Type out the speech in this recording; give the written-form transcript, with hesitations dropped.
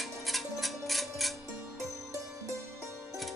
(no speech)